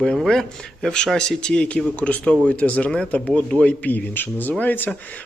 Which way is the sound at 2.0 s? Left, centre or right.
Left.